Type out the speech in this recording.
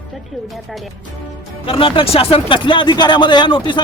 ठेवण्यात आले. कर्नाटक शासन कसल्या अधिकाऱ्यामध्ये ह्या नोटिसा?